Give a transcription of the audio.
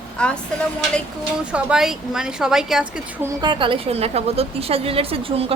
আসসালামু আলাইকুম সবাই, মানে সবাইকে আজকে ঝুমকার কালেকশন দেখাবো। তো তিশা জুয়েলার্সের ঝুমকা।